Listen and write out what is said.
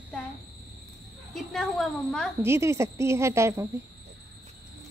कितना हुआ मम्मा? जीत भी सकती है टाइम अभी।